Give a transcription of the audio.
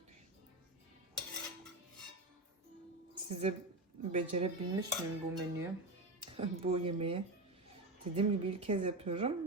Size becerebilmiş miyim bu menüyü? Bu yemeği? Dediğim gibi ilk kez yapıyorum.